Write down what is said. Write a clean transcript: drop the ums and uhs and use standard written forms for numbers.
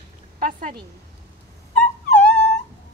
Passarinho.